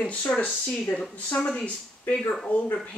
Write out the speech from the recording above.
Can sort of see that some of these bigger, older